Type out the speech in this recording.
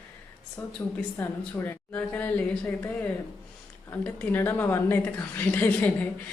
So చూపిస్తాను చూడండి. నాకైనా లేచి అయితే అంటే తినడం అవన్నీ అయితే కంప్లీట్ అయిపోయినాయి.